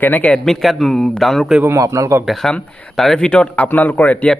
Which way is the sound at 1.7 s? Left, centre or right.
Right.